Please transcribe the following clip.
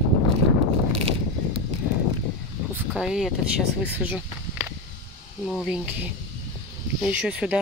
Пускай и этот сейчас высажу. Новенький. Еще сюда.